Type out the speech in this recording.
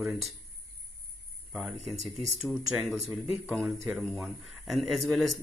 Part. You can see these two triangles will be congruent, theorem 1, and as well as